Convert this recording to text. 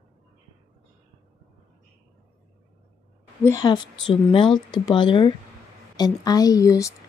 We have to melt the butter, and I used